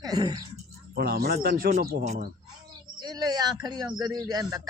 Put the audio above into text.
પણ હમણાં તને શું ન પોહાણું એમ? એટલે આખડીઓ ગરી.